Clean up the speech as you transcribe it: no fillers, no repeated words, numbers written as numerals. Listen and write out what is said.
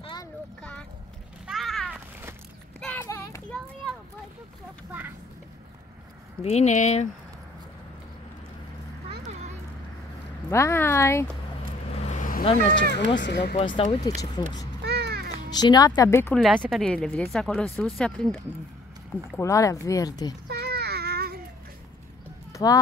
Pa, Luca. Pa! Nene, eu mă duc la pa. Bine. Bye. Bye! Doamne, ce frumos e locul ăsta, uite ce frumos. Bye. Și noaptea becurile astea care le vedeți acolo sus se aprind în culoarea verde. Pa! Pa!